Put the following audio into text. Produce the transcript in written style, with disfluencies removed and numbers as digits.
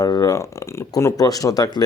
কোনো প্রশ্ন থাকলে।